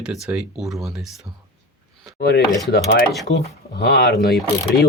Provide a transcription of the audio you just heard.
Цей урванець там. Варив я сюди гаєчку, гарно її прогрів.